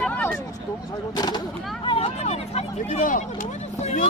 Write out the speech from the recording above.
너무 잘 건드려. 얘들아.